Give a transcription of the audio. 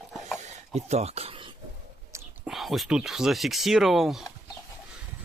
І так. Ось тут зафіксував.